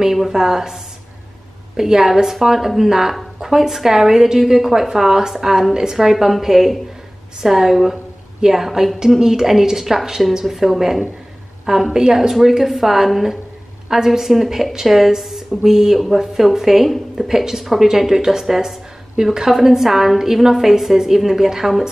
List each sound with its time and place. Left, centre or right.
0.0 s speech: centre
1.8 s a woman's voice: centre